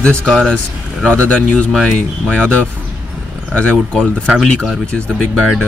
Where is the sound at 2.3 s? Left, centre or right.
Centre.